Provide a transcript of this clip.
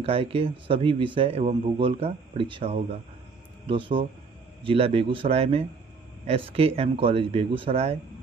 संकाय के सभी विषय एवं भूगोल का परीक्षा होगा। दोस्तों, जिला बेगूसराय में SKM college Begusarai,